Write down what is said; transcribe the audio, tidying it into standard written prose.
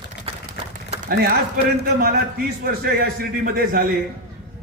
आणि आजपर्यंत मला 30 वर्ष या शिर्डीमध्ये झाले.